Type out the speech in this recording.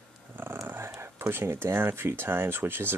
Pushing it down a few times, which is